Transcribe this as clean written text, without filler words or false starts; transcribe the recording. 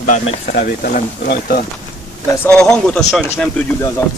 Bármelyik felvételen rajta lesz. A hangot azt sajnos nem tudjuk, de az arc.